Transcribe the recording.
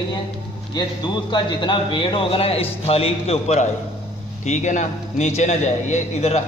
है। ये दूध का जितना वेट होगा ना इस थाली के ऊपर आए, ठीक है ना, नीचे ना जाए। ये इधर रख।